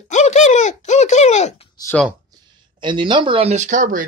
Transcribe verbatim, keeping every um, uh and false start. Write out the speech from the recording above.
I'm a Cadillac. I'm a Cadillac. So, and the number on this carburetor.